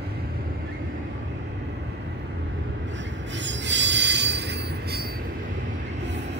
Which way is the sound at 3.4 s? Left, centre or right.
Right.